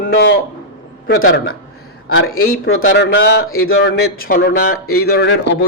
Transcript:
প্রতারণা। আর এই প্রতারণা, এই ধরনের ছলনা, এই ধরনের অবৈধ।